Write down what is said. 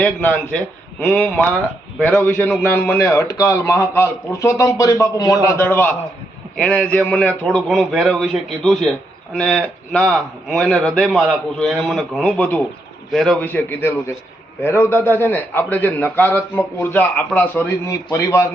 જ્ઞાન છે. હું મારા ભૈરવ વિશેનું જ્ઞાન મને હટકાલ મહાકાલ પુરુષોત્તમ પરી બાપુ મોટા દડવા એણે જે મને થોડું ઘણું ભૈરવ વિશે કીધું છે અને ના હું એને હૃદયમાં રાખું છું. એણે મને ઘણું બધું ભૈરવ વિશે કીધેલું છે. ભૈરવ દાદા છે ને, આપણે જે નકારાત્મક ઉર્જા આપણા શરીરની, પરિવાર.